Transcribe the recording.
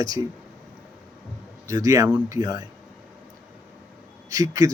গেছে। যদি এমনটি হয়, শিক্ষিত।